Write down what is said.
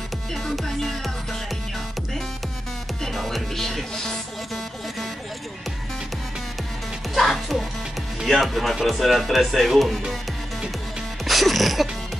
Te acompaño al auto, cariño. Ven. Ten un buen día. Chacho. Diantre, pero eso era 3 segundos.